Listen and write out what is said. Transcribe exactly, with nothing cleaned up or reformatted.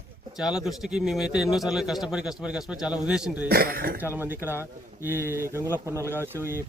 చాలా దృష్టికి మేమైతే ఎన్నోసార్లు కష్టపడి కష్టపడి కష్టపడి చాలా వదిలేసిండ్రు. చాలా మంది ఇక్కడ ఈ గంగుల పొన్నలు కావచ్చు, ఈ.